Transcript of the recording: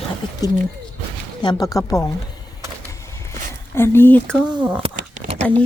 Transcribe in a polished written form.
ไปกิน ยำปลากระป๋อง อันนี้ก็